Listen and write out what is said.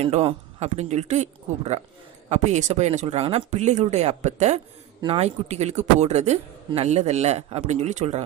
வேண்டும் அப்படின்னு சொல்லிட்டு கூப்பிடுறா. அப்போ ஏசப்பா என்ன சொல்கிறாங்கன்னா, பிள்ளைகளுடைய அப்பத்தை நாய்க்குட்டிகளுக்கு போடுறது நல்லதல்ல அப்படின்னு சொல்லி சொல்கிறாங்க.